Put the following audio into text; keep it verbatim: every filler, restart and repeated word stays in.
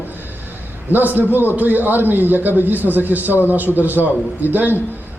У нас не було тої армії, яка би дійсно захищала нашу державу. І день